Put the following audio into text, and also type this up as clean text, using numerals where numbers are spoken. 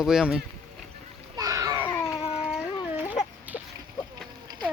Puyami.